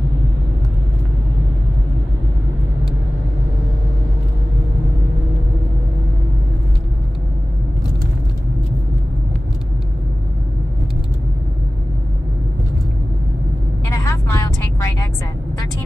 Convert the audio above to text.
In a half mile, take right exit, 13.